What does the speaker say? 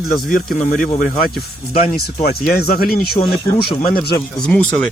Для звірки номерів агрегатів в даній ситуації. Я взагалі нічого не порушив, мене вже змусили.